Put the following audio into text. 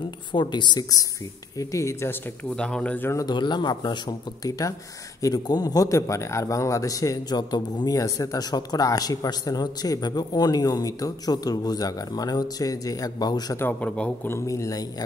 46 fit. এটি just একটু উদাহরণের জন্য ধরলাম, আপনার সম্পত্তিটা এরকম হতে পারে। আর বাংলাদেশে যত ভূমি আছে তার শতকরা 80% হচ্ছে এভাবে অনিয়মিত চতুর্ভুজাকার, মানে হচ্ছে যে এক বাহুর সাথে অপর বাহু কোনো মিল নাই।